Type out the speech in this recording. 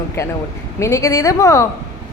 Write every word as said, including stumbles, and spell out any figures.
কেন বল, মিনিকে দিয়ে দেবো।